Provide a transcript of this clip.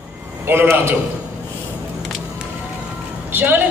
Onorato. Jonathan.